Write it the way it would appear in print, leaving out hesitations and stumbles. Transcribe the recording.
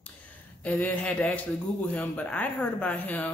And then had to actually Google him, but I'd heard about him.